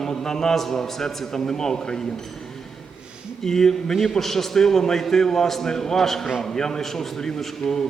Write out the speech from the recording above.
Одна назва, а в серці там нема України. І мені пощастило знайти, власне, ваш храм. Я знайшов сторіночку.